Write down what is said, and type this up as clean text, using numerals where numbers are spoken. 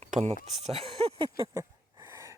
Ponad.